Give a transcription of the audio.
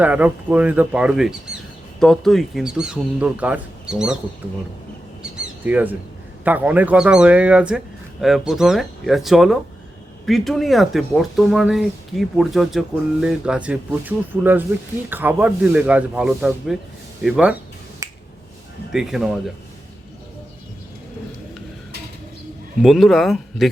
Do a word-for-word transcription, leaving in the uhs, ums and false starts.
Adopt করে নিতে পারবে, ততই কিন্তু সুন্দর কাজ তোমরা করতে পারো। ঠিক আছে, থাক, অনেক কথা হয়ে গেছে প্রথমে। চলো, পিটুনিয়াতে বর্তমানে কি পরিচর্যা করলে গাছে প্রচুর ফুল আসবে, কি খাবার দিলে গাছ ভালো থাকবে, এবার দেখে নেওয়া যাক। বন্ধুরা।